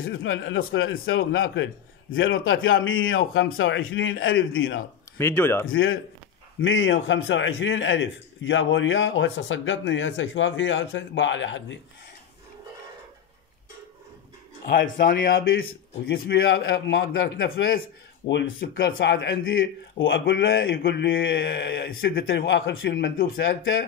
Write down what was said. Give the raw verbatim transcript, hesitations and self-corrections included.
اسمه نسخ نسوق ناكل. زين، وطيت اياه مية وخمسة وعشرين ألف دينار. مية دولار. زين، مية وخمسة وعشرين ألف جابوا لي اياه، وهسه سقطني، هسه شوافي، هسه ما على حدي. هاي لساني يابس وجسمي ما أقدر اتنفس والسكر صعد عندي، وأقول له يقول لي يسد التليفون. آخر شيء المندوب سألته.